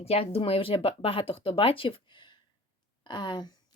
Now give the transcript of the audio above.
Я думаю, вже багато хто бачив.